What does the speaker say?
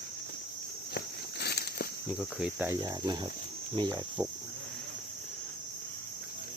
นี่ก็เคยตายยากนะครับ ไม่ยายปก